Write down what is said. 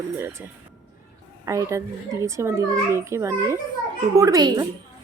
মেরেছে। আর এটা দিয়েছি আমার দিদির মেয়েকে বানিয়ে পূর্বীর জন্য।